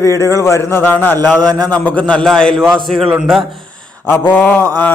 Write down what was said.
വീടുകൾ വരുന്നതാണ്. അല്ലാതെ തന്നെ നമുക്ക് നല്ല അയൽവാസികളുണ്ട്. അപ്പോൾ